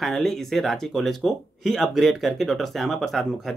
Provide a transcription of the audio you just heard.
Finally इसे Ranchi college को ही upgrade करके डॉक्टर श्यामा प्रसाद मुखर्जी।